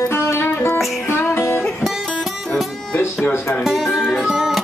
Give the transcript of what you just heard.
And this, you know, it's kind of neat.